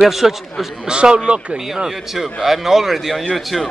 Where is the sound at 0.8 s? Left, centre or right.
Right.